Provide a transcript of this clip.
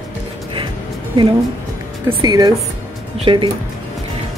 You know, to see this really.